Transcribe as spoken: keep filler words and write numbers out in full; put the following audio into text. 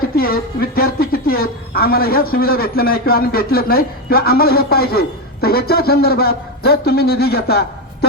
किती आहेत, विद्यार्थी किती आहेत, आम्हाला ह्या सुविधा भेटल्या नाही किंवा आम्ही भेटलेच नाही किंवा आम्हाला हे पाहिजे, तर ह्याच्या संदर्भात जर तुम्ही निधी घेता तर.